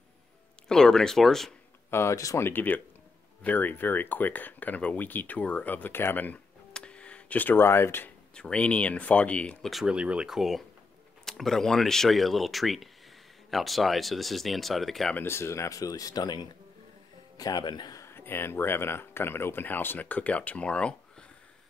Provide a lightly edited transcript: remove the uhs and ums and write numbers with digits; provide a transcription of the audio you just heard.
Hello, Urban Explorers. Just wanted to give you a very, very quick kind of a wiki tour of the cabin. Just arrived. It's rainy and foggy. Looks really, really cool. But I wanted to show you a little treat outside. So this is the inside of the cabin. This is an absolutely stunning cabin. And we're having a kind of an open house and a cookout tomorrow.